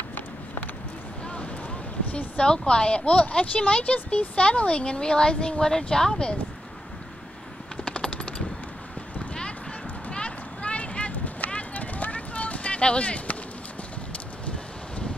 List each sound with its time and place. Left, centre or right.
1.2 s boat: left
2.1 s speech: left
5.6 s speech: centre
7.8 s machine gun: left
10.1 s a sound: left